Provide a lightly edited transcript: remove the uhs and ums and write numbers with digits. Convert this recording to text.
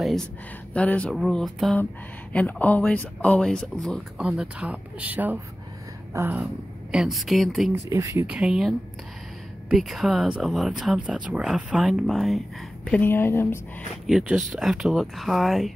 That is a rule of thumb. And always, always look on the top shelf and scan things if you can, because a lot of times that's where I find my penny items. You just have to look high.